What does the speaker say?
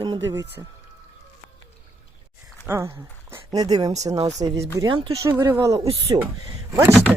Будемо дивитися. Ага. Не дивимося на оцей весь бур'ян, той, що виривала. Усьо. Бачите?